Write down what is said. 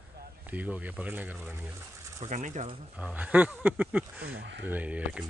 ठीक हो गया, पकड़ लें अगर पकड़नी है तो। पकड़ना ही चाह रहा था। हाँ नहीं, एक।